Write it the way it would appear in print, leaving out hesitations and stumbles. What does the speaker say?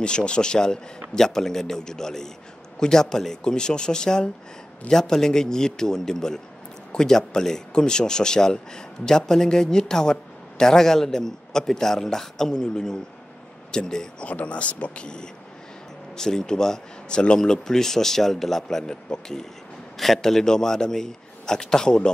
Commission sociale, jàppale nga néew ju doole yi. Ku jàppale commission sociale, jàppale nga ñi yitte woon ndimbal. Ku jàppale commission sociale, jàppale nga ñi tawat te ragal a dem hôpital ndax amuñu lu ñu jëndee ordonnance. Mbokk yi, Serigne Touba, c'est l'homme le plus social de la planète. Mbokk yi, xettali doomu aadama yi ak taxaw doomu.